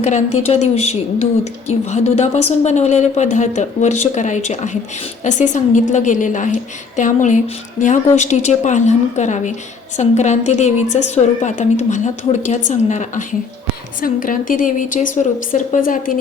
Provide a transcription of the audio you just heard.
संक्रांतीच्या दिवशी दूध किंवा दुधापासून बनवलेले पदार्थ वर्ज्य करायचे आहेत असे सांगितलं गेलेलं आहे. त्यामुळे या गोष्टीचे पालन करावे. संक्रांती देवीचं स्वरूप आता मी तुम्हाला थोडक्यात सांगणार आहे. संक्रांती देवीचे स्वरूप सर्पजातीने.